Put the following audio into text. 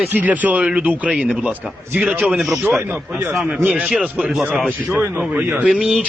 Поясніть для всього люду України, будь ласка. Згідно чого ви не пропускаєте? Щойно поясню. Ні, ще раз, будь ласка, поясніть. Щойно поясню. Ви мені.